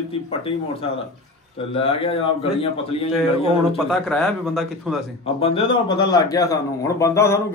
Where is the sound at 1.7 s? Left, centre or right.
Left.